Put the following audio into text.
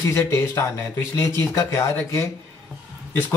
इसी से टेस्ट आना है, तो इसलिए इस चीज़ का ख्याल रखें। इसको।